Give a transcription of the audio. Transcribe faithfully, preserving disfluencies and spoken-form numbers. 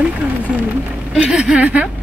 Ik kan zo.